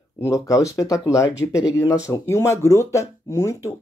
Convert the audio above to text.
Um local espetacular de peregrinação e uma gruta muito